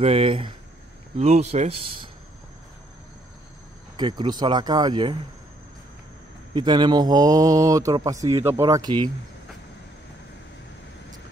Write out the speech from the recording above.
De luces que cruza la calle. Y tenemos otro pasillito por aquí.